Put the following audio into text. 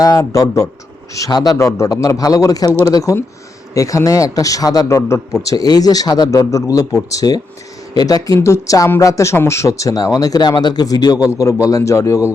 Dot dot, সাদা dot dot, আপনারা ভালো করে খেয়াল করে দেখুন, এখানে একটা সাদা ডট ডট পড়ছে। এই যে সাদা ডট ডটগুলো পড়ছে, এটা কিন্তু চামড়াতে সমস্যা হচ্ছে না। অনেকেরা আমাদেরকে ভিডিও কল করে বলেন যে অডিও কল।